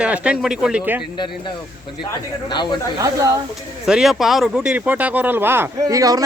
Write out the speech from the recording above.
Assistant ಮಾಡಿಕೊಳ್ಳಿಕ್ಕೆ? ಟೆಂಡರಿಂದ ಬಂದಿರ್ತೇವೆ ನಾವು. ಸರಿಯಪ್ಪ, ಅವರು ಡ್ಯೂಟಿ ರಿಪೋರ್ಟ್ ಹಾಕೋರಲ್ವಾ? ಈಗ ಅವ್ರನ್ನ.